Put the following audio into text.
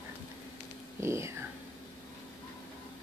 Yeah.